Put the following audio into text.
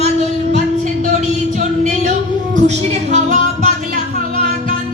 বাদল বাজছে তরি জন্যেলো, খুশির হাওয়া পাগলা হাওয়া গান।